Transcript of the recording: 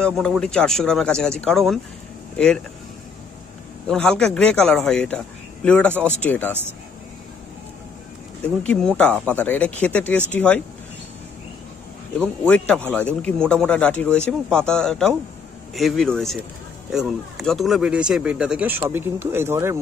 মোটামুটি 400 গ্রামের কাছাকাছি, কারণ এর দেখুন হালকা গ্রে কালার হয় এটা, প্লিউরোটাস অস্টিয়েটাস। দেখুন কি মোটা পাতাটা, এটা খেতে টেস্টি হয় এবং ওয়েটটা ভালো হয়। দেখুন কি মোটা মোটা ডাঁটি রয়েছে এবং পাতাটাও হেভি রয়েছে। দেখুন যতগুলো বেরিয়েছে এই বেডটা থেকে সবই কিন্তু এই ধরনের।